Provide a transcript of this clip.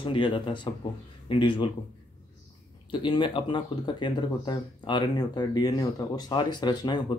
दिया जाता है सबको, इंडिविजुअल को। तो इनमें अपना खुद का केंद्रक होता है, आरएनए होता है, डीएनए होता है और सारी संरचनाएं होती।